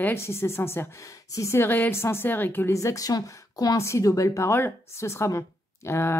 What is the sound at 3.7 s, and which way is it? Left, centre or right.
A woman's voice, left.